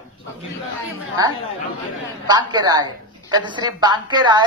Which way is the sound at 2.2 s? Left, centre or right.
Centre.